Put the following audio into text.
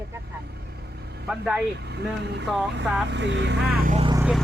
จักขัน บันได1 2 3 4 5 6 7